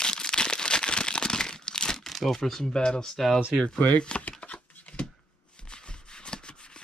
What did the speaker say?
Go for some battle styles here quick.